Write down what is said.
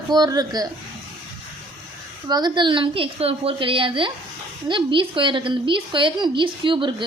Four இருக்குது. வகுத்தல் நமக்கு X power four கிடையாது. இங்கே பி ஸ்கொயர் இருக்குது. இந்த பி ஸ்கொயருக்கு பி கியூப் இருக்குது.